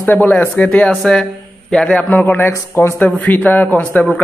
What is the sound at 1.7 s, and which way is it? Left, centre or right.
A man's voice, left.